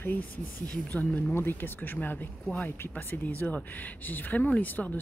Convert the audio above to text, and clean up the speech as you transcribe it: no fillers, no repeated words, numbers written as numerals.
Si j'ai besoin de me demander qu'est-ce que je mets avec quoi et puis passer des heures. J'ai vraiment l'histoire de